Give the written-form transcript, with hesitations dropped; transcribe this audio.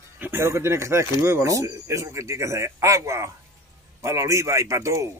Que lo que tiene que hacer es que llueva, ¿no? Eso es lo que tiene que hacer. Agua para la oliva y para todo.